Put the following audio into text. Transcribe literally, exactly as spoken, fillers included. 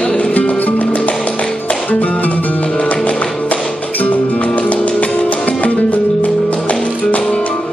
(no speech)